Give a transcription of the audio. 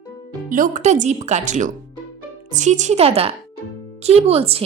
লোকটা জিভ কাটল। ছি ছি দাদা, কি বলছেন?